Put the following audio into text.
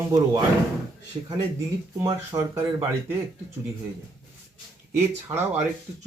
নম্বর word, সেখানে দিলীপ কুমার সরকারের বাড়িতে একটি চুরি হয়ে যায়। এছাড়াও আরেকটি।